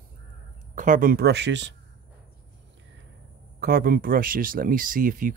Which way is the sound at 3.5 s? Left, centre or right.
Right.